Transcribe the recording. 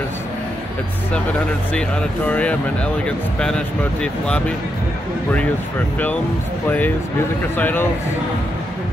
Its 700-seat auditorium and elegant Spanish motif lobby were used for films, plays, music recitals.